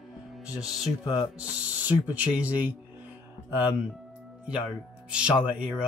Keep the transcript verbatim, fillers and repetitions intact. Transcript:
Which is a super, super cheesy, um, you know, Showa era.